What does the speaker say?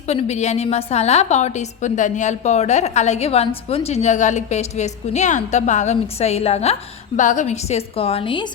Spoon biryani masala, పావు tea spoon ధనియాల powder, అలాగే 1 spoon ginger garlic paste వేసుకుని అంతా బాగా మిక్స్ అయ్యేలాగా బాగా మిక్స్ చేసుకోవాలి.